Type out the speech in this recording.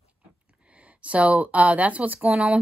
So that's what's going on with